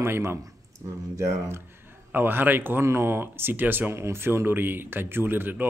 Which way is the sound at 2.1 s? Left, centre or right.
Right.